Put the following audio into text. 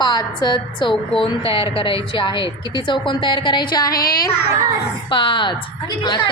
पाचच चौकोन तयार करायचे आहेत. किती चौकोन तयार करायचे आहेत? पाच. आता.